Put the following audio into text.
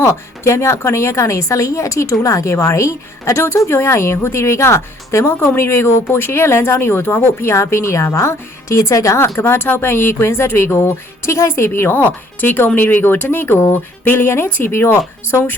ပျမ်းမျှ9ရက်ကနေ14ရက်အထိတိုးလာခဲ့ပါတယ်။အတိုချုပ်ပြောရရင်ဟူသီတွေကသင်္ဘောကုမ္ပဏီတွေကိုပိုရှည်တဲ့လမ်းကြောင်းတွေကိုသွားဖို့ဖိအားပေးနေတာပါ။ဒီအချက်ကကမ္ဘာထောက်ပံ့ရေးကွင်းဆက်တွေကိုထိခိုက်စေပြီးတော့ဒီကုမ္ပဏီတွေကိုတစ်နှစ်ကိုဘီလီယံနဲ့ချီပြီးတော့ဆုံး